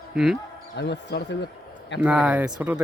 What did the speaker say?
হুম। আমি মাছ ছোট। না, ছোট।